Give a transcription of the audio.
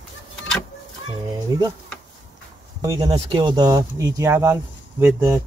There we go. We're gonna secure the EGR valve with the